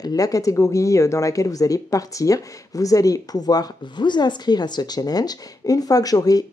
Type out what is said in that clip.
la catégorie dans laquelle vous allez partir. Vous allez pouvoir vous inscrire à ce challenge. Une fois que j'aurai